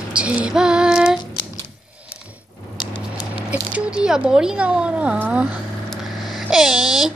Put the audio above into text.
제발. 엑조디아 머리 나와라. 에이.